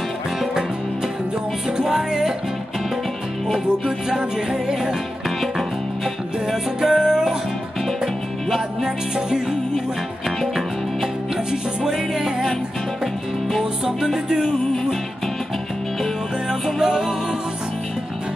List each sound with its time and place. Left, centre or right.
1.8 s music: right
3.4 s music: centre
4.2 s music: right
6.4 s music: centre
7.8 s music: centre
8.8 s music: centre
11.8 s music: right
14.0 s music: centre
16.4 s music: centre